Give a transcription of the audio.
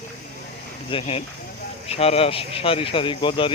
দেখেন সারা সারি সারি গজারি।